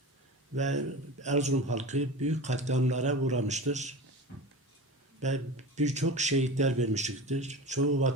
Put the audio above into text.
Ve Erzurum halkı büyük katliamlara uğramıştır. Ve birçok şehitler vermiştir. Çoğu.